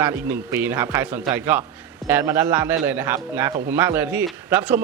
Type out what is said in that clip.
านอีก 1 ปีนะครับ ใครสนใจก็ add มาด้านล่างได้เลยนะครับนะขอบคุณมากเลยที่รับชม